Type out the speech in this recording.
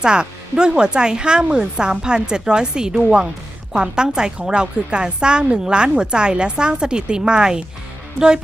จักรด้วยหัวใจ 53,704 ดวง ความตั้งใจของเราคือการสร้าง 1 ล้านหัวใจและสร้างสถิติใหม่ โดย